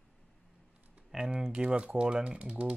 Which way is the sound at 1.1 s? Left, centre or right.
Right.